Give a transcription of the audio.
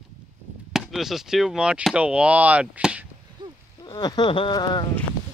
This is too much to watch.